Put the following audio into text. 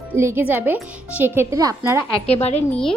লেগে যাবে, সেক্ষেত্রে আপনারা একেবারে নিয়ে।